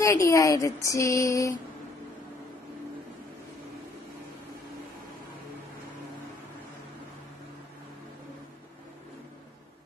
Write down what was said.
Ready ஆயிருச்சு.